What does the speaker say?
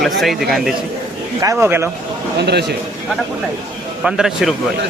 Size आहे कांद्याची. काय भाव गेला? 1500. 1500 रुपये.